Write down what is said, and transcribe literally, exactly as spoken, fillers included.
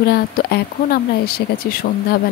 তো এখন আমরা এসে গেছি সন্ধ্যাবেলা।